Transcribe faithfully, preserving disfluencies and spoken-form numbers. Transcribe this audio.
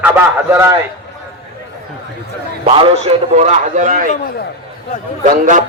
आबा हजर आहे. बाळूशेठ बोरा हजर आहे. गंगा.